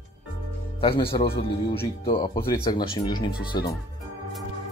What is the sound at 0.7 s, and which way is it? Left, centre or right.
Speech, centre.